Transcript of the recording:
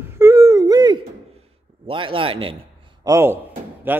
Woo-wee! White lightning. Oh, that.